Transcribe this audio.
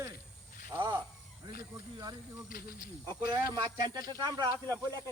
হ্যাঁ। অকরে মাছ চানটা আমরা আসলাম পয়লা।